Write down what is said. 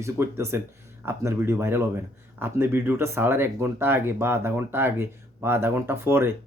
কিছু করতেছেন, আপনার ভিডিও ভাইরাল হবে না। আপনি ভিডিওটা ছাড়ার 1 ঘন্টা আগে বা আধা ঘন্টা আগে বা আধা ঘন্টা পরে।